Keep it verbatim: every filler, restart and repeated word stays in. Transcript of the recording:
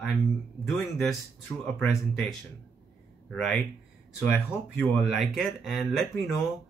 I'm doing this through a presentation, right? So I hope you all like it, and let me know.